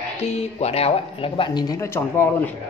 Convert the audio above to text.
Cái quả đào ấy là các bạn nhìn thấy nó tròn vo luôn này.